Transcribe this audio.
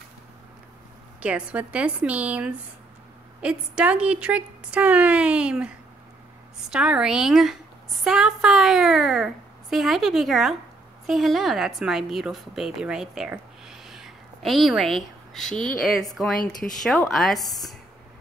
Guess what this means? It's Doggy Tricks time! Starring Sapphire! Say hi, baby girl. Say hello. That's my beautiful baby right there. Anyway, she is going to show us.